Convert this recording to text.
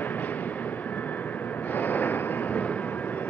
(no speech)